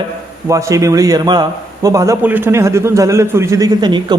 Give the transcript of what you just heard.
वाशी, बेंबळी, येरमाळा व भादा पोलीस ठाणे हद्दीतून झालेल्या चोरीची देखील त्यांनी.